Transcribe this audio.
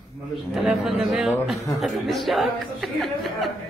אתה לא יכול לדבר, אתה בשוק.